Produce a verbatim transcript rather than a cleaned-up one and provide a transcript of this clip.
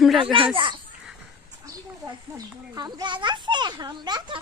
আমরা গাছ। আমরা গাছে আমরা।